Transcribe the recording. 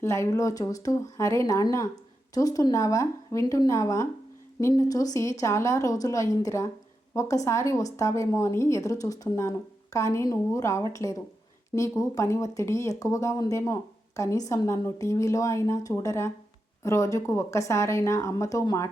లైవ్లో చూస్తూ, అరే నాన్న, చూస్తున్నావా, వింటున్నావా? నిన్ను చూసి చాలా రోజులు అయిందిరా. ఒక్కసారి వస్తావేమో అని ఎదురు చూస్తున్నాను. కానీ నువ్వు రావట్లేదు. నీకు పని ఒత్తిడి ఎక్కువగా ఉందేమో. కనీసం నన్ను టీవీలో అయినా చూడరా. రోజుకు ఒక్కసారైనా అమ్మతో.